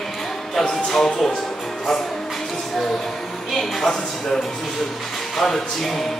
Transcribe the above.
但是操作者他自己的，是不是他的经营。